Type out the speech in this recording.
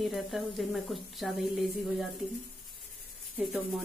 रहता है उस दिन मैं कुछ ज़्यादा ही लेज़ी हो जाती हूँ, नहीं तो।